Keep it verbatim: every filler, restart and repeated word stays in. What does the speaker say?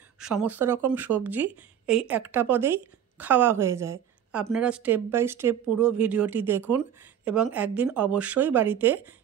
সমস্ত রকম সবজি এই একটা পদেই খাওয়া হয়ে যায়। আপনারা step by step পুরো ভিডিওটি দেখুন এবং একদিন অবশ্যই বাড়িতে।